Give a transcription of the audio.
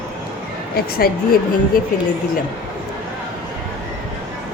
এক সাইড দিয়ে ভেঙে ফেলে দিলাম।